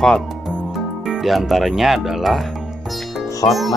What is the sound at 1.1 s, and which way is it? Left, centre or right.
Speech, centre.